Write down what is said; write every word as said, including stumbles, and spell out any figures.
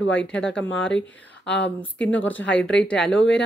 White ഹെഡൊക്കെ മാറി skin കുറച്ച് hydrate, aloe vera.